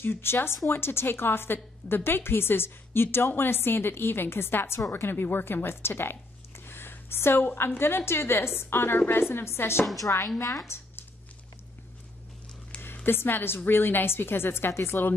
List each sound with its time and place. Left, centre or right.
0.0 s a woman's voice: left
12.8 s a woman's voice: left